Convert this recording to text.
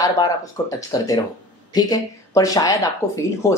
बार आप उसको टच करते रहो, ठीक है, पर शायद आपको फील हो।